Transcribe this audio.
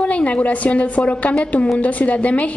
La inauguración del foro Cambia tu Mundo Ciudad de México.